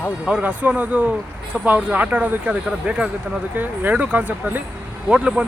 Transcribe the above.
ಅವ್ರಿಗೆ ಹಸು ಅನ್ನೋದು ಸ್ವಲ್ಪ ಅವ್ರಿಗೆ ಆಟ ಆಡೋದಕ್ಕೆ ಅದಕ್ಕೆಲ್ಲ ಬೇಕಾಗುತ್ತೆ ಅನ್ನೋದಕ್ಕೆ ಎರಡು ಕಾನ್ಸೆಪ್ಟಲ್ಲಿ ಹೋಟ್ಲು ಬಂದು.